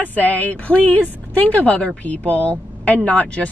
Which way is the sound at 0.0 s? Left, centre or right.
Left.